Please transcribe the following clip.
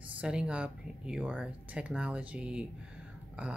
Setting up your technology.